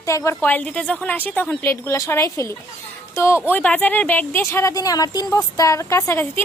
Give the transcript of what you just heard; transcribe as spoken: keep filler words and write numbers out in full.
একবার কয়েল দিতে যখন আসি তখন প্লেটগুলো সরাই ফেলি। তো ওই বাজারের ব্যাগ দিয়ে সারাদিনে আমার তিন বস্তার কাছাকাছি, তিন।